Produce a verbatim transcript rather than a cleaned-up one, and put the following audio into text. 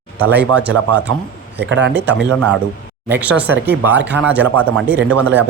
తలైవా జలపాతం ఎక్కడ అండి? తమిళనాడు. నెక్స్ట్ వచ్చేసరికి బార్ఖానా జలపాతం అండి, రెండు వందల యాభై.